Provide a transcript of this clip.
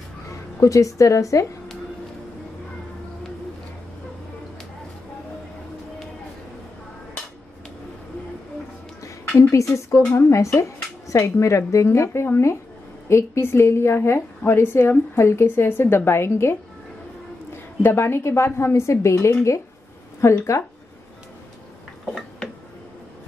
कुछ इस तरह से। इन पीसेस को हम ऐसे साइड में रख देंगे। यहाँ पे हमने एक पीस ले लिया है और इसे हम हल्के से ऐसे दबाएंगे। दबाने के बाद हम इसे बेलेंगे हल्का।